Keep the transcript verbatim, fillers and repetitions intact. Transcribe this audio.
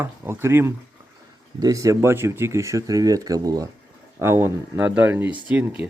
Окрім, десь я бачив, тільки що креветка була. А вон на дальній стінці.